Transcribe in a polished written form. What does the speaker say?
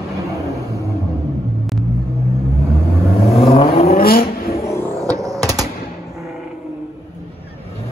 (no speech)